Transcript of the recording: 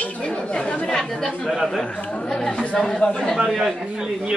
Dam radę, Da radę? Maria nie.